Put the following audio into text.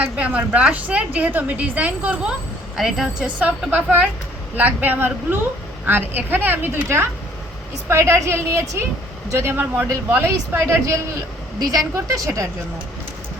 লাগবে আমার brush set, যেহেতু আমি ডিজাইন করব। আর এটা হচ্ছে সফট বাফার, লাগবে আমার গ্লু। আর এখানে আমি দুইটা স্পাইডার জেল নিয়েছি, যদি আমার মডেল বলে spider jail design করতে সেটার জন্য।